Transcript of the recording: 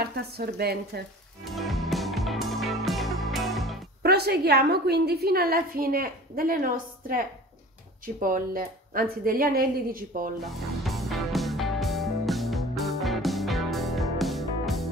Carta assorbente. Proseguiamo quindi fino alla fine delle nostre cipolle, anzi degli anelli di cipolla.